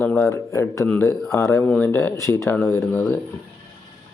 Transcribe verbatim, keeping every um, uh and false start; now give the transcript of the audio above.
നമ്മൾ ഇട്ടിട്ടുണ്ട്. ആറ് മൂന്നിന്റെ ഷീറ്റാണ് വരുന്നത്.